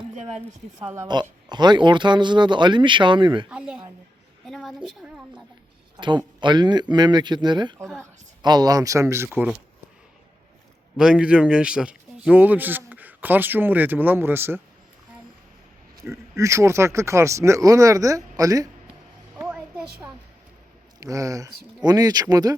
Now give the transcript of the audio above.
Bize vermişti sallavaş. Hangi ortağınızın adı Ali mi Şami mi? Ali. Benim adım Şami, onun adı. Tam Ali'nin memleket nere? O da Kars. Allah'ım sen bizi koru. Ben gidiyorum gençler. Ne oğlum siz Kars Cumhuriyeti mi lan burası? Üç ortaklı Kars. Ne, o nerede Ali? O evde şu an. He. O niye çıkmadı?